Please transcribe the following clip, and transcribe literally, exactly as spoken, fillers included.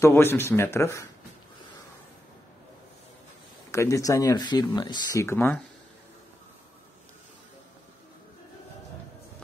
сто восемьдесят метров. Кондиционер фирмы Sigma.